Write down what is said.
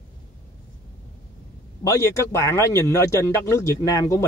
Bởi vì các bạn á, nhìn ở trên đất nước Việt Nam của mình.